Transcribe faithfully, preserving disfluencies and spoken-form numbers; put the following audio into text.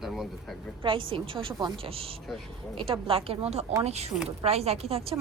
তার মধ্যে থাকবে। প্রাইস সেম ছয়শো পঞ্চাশ। ছয়শো। এটা ব্ল্যাকের মধ্যে অনেক সুন্দর, প্রাইস একই থাকছে।